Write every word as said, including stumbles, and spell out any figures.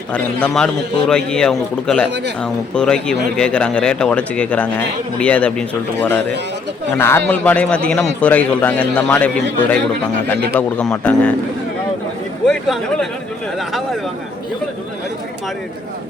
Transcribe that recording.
பாருங்கள், இந்த மாடு முப்பது ரூபாய்க்கு அவங்க கொடுக்கல. அவங்க முப்பது ரூபாய்க்கு இவங்க கேட்குறாங்க. ரேட்டை உடச்சி கேட்குறாங்க. முடியாது அப்படின்னு சொல்லிட்டு போகிறாரு. நார்மல் மாடே பார்த்தீங்கன்னா முப்பது ரூபாய்க்கு சொல்கிறாங்க. இந்த மாடு எப்படி முப்பது ரூபாய்க்கு கொடுப்பாங்க? கண்டிப்பாக கொடுக்க மாட்டாங்க. போயிட்டு வாங்க, அது ஆகாது வாங்க. அது மாடு.